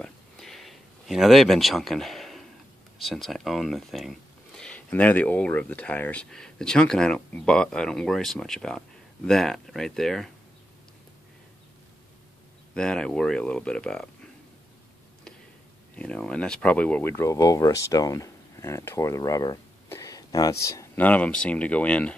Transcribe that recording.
But, you know, they've been chunking since I owned the thing. And they're the older of the tires. The chunking I don't worry so much about. That right there, that I worry a little bit about. You know, and that's probably where we drove over a stone and it tore the rubber. Now, it's none of them seem to go in.